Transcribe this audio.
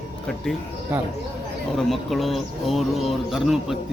ಕಟ್ಟಿ, ಅವರ ಮಕ್ಕಳು, ಅವರು, ಅವರ ಧರ್ಮಪತ್ನಿ.